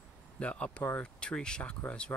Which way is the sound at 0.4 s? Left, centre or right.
Centre.